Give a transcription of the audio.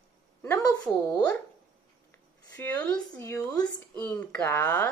Number 4, fuels used in car.